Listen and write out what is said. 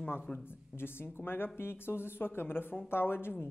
Macro de 5 megapixels e sua câmera frontal é de